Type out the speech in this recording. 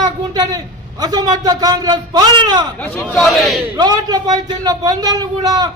గుంటని అసమర్థ కాంగ్రెస్ పాలన నశించాలి. రోడ్లపై తిన్న బొందలను కూడా.